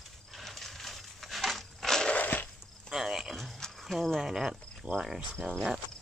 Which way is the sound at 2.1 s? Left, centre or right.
Left.